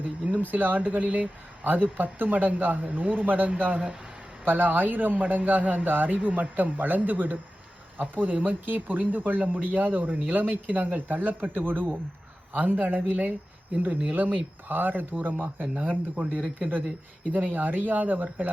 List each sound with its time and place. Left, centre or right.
0.3 s speech: right